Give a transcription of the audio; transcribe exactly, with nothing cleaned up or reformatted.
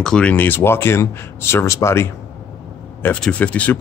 Including these walk-in service body F two fifty Super.